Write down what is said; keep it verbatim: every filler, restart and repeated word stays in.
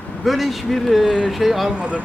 Böyle hiçbir şey almadık.